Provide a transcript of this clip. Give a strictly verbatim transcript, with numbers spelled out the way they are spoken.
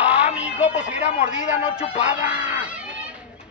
Ah, mijo, pues era mordida, no chupada.